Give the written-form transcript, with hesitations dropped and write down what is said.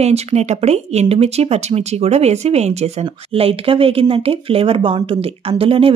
వేయించుకునేటప్పుడే ఎండుమిర్చి, పచ్చిమిర్చి కూడా వేసి వేయించేశాను. లైట్గా వేగిందంటే ఫ్లేవర్ బాగుంటుంది. అందులోనే.